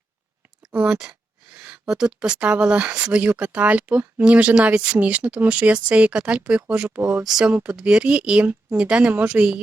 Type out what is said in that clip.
От. Отут поставила свою катальпу. Мені вже навіть смішно, тому що я з цією катальпою ходжу по всьому подвір'ї і ніде не можу її.